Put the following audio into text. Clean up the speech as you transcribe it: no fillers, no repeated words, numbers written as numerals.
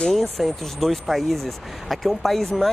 Entre os dois países. Aqui é um país mais